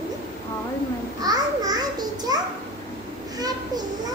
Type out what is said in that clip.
All my teacher happy.